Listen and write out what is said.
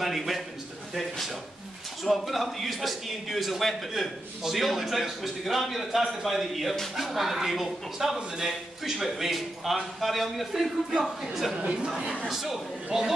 Any weapons to protect yourself. So I'm going to have to use my sgian-dubh as a weapon. Well, the old trick was to grab your attacker by the ear, put him on the table, stab him in the neck, push him out of the way, and carry on with your thing. So, although